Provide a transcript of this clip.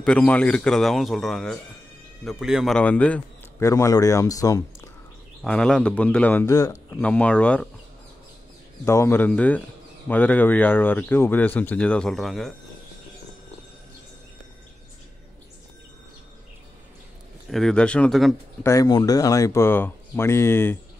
பெருமாள் இருக்கிறதாகவும் சொல்கிறாங்க. இந்த புளிய மரம் வந்து பெருமாளுடைய அம்சம். அதனால் அந்த பொந்தில் வந்து நம்மாழ்வார் தவமிருந்து மதுரகவி ஆழ்வாருக்கு உபதேசம் செஞ்சதாக சொல்கிறாங்க. இதுக்கு தரிசனத்துக்கும் டைம் உண்டு. ஆனால் இப்போ மணி